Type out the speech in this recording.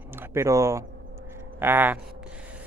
Pero.